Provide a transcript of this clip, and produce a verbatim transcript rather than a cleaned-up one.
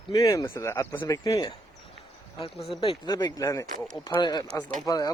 Atmıyor ya mesela. Atması bekliyor ya. Artmasını bekle de bekle. Hani o, o parayı aslında o parayı.